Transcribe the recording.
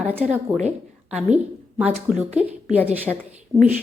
নাড়াচাড়া করে আমি মাছগুলোকে পেঁয়াজের সাথে মিশিয়ে।